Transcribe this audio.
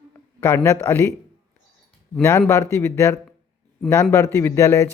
काढण्यात आली. ज्ञानभारती विद्यालयाचे.